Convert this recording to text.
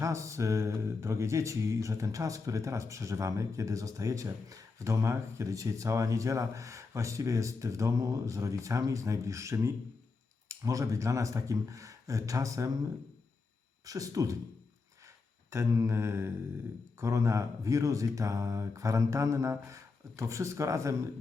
Czas, drogie dzieci, że ten czas, który teraz przeżywamy, kiedy zostajecie w domach, kiedy dzisiaj cała niedziela właściwie jest w domu z rodzicami, z najbliższymi, może być dla nas takim czasem przy studni. Ten koronawirus i ta kwarantanna, to wszystko razem.